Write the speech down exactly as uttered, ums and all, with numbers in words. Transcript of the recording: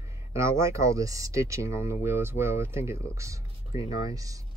And I like all the stitching on the wheel as well. I think it looks pretty nice.